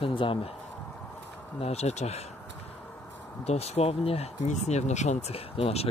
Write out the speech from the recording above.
Spędzamy na rzeczach dosłownie nic nie wnoszących do naszego.